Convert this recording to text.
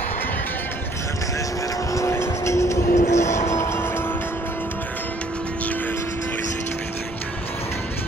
Qet ne ji ber biharê, ne jî ji ber havînê, qet ji ber payîzekî bêdeng.